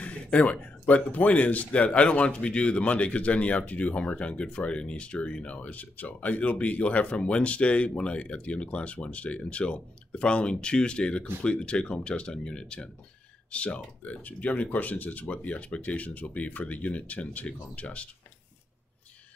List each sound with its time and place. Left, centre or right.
0.0 s speech: left